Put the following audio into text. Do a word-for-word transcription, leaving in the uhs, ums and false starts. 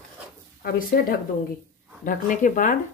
अब इसे ढक दूंगी। ढकने के बाद।